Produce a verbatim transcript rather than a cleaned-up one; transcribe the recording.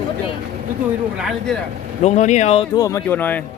ตู้ให้ลูกหลานเลยที่น่ะ ลุงโทนี่เอาธูปมาจุดหน่อย